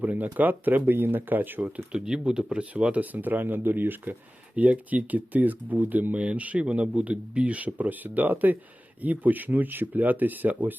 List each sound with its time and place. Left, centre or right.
0.0 s speech: right
1.6 s speech: centre; by 4.1 s right
4.5 s speech: right